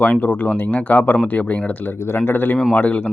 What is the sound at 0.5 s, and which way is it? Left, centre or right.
Speech, left.